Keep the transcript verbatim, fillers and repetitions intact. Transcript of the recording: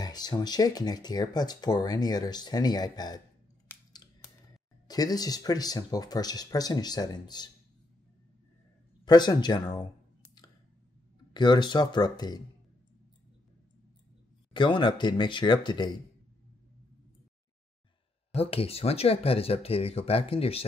So I'm going to show you connect the AirPods four or any others to any iPad. To do this is pretty simple. First, just press on your settings. Press on General. Go to Software Update. Go on Update, make sure you're up to date. Okay, so once your iPad is updated, go back into your settings.